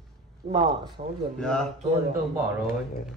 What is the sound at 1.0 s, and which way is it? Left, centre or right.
Speech, right.